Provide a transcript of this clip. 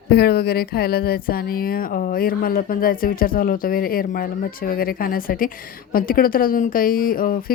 भेळ वगैरे खायला जायचं आणि येरमाळ्याला पण जायचा विचार चालू होता, येरमाळ्याला मच्छी वगैरे खाण्यासाठी. पण तिकडं तर अजून काही.